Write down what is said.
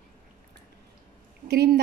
Cream.